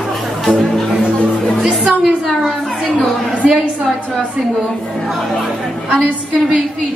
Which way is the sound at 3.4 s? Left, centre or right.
Centre.